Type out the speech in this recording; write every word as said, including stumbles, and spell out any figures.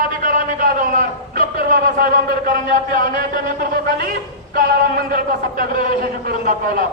अधिकार आम्ही गाजवणार. डॉक्टर बाबासाहेब आंबेडकरांनी आपल्या अनुयायांच्या नेतृत्वाखाली काळाराम मंदिराचा सत्याग्रह यशस्वी करून दाखवला.